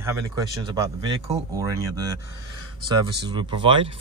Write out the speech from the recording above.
Have any questions about the vehicle or any of the services we provide,